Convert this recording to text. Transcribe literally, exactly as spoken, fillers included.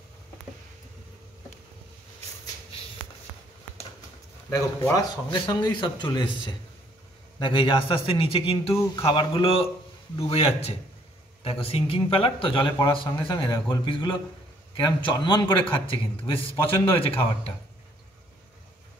দেখো পড়ার সঙ্গে সঙ্গেই সব চলে এসছে। দেখো এই যে আস্তে আস্তে নিচে কিন্তু খাবারগুলো ডুবে যাচ্ছে। দেখো সিঙ্কিং প্যালাট তো, জলে পড়ার সঙ্গে সঙ্গে দেখো গোলফিশগুলো কিরম চনমন করে খাচ্ছে, কিন্তু বেশ পছন্দ হয়েছে খাবারটা।